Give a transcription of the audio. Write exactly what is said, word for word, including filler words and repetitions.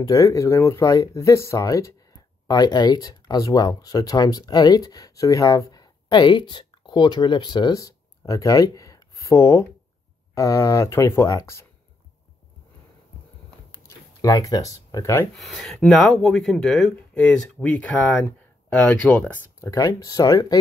Do is we're going to multiply this side by eight as well. So times eight, so we have eight quarter ellipses, okay, for uh, twenty-four x, like this, okay? Now what we can do is we can uh, draw this, okay? So